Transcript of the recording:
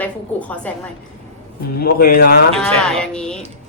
ไดฟูกุขอแสงหน่อย อืมโอเคนะ อย่างนี้